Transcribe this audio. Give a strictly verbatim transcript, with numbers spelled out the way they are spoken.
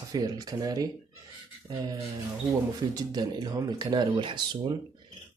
عصافير الكناري. آه، هو مفيد جدا لهم الكناري والحسون.